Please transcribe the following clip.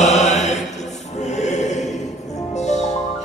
Like the fragrance.